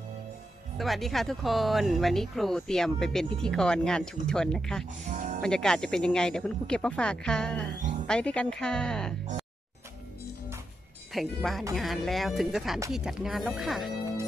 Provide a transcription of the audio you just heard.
สวัสดีค่ะทุกคนวันนี้ครูเตรียมไปเป็นพิธีกรงานชุมชนนะคะ บรรยากาศจะเป็นยังไงเดี๋ยวคุณครูเก็บมาฝากค่ะ ไปด้วยกันค่ะ ถึงบ้านงานแล้วถึงสถานที่จัดงานแล้วค่ะ